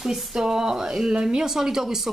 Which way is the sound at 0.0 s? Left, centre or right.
Centre.